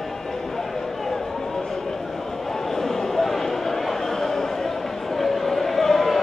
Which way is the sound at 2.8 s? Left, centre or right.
Centre.